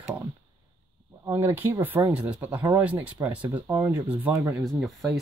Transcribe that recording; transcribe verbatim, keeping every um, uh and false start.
I'm going to keep referring to this, but the Horizon Express, it was orange, it was vibrant, it was in your face.